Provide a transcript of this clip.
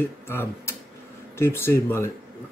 Deep sea mullet.